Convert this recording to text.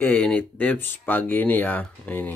Oke, ini tips pagi ini ya. Ini.